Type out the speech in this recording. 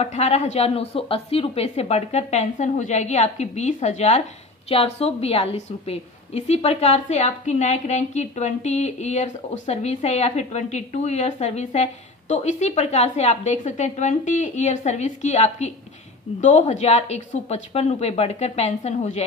18,980 रुपये से बढ़कर पेंशन हो जाएगी आपकी 20,442 रुपये। इसी प्रकार से आपकी नायक रैंक की 20 ईयर सर्विस है या फिर 22 ईयर सर्विस है, तो इसी प्रकार से आप देख सकते हैं 20 ईयर सर्विस की आपकी 2,155 रुपये बढ़कर पेंशन हो जाएगी।